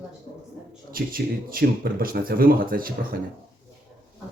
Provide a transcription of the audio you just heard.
Чим передбачена ця вимога, це чи прохання?